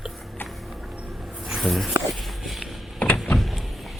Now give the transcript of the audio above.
Şöyle.